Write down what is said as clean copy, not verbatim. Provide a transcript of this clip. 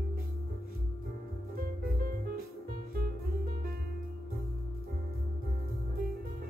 (no speech)